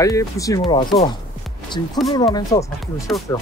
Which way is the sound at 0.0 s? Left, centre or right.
Centre.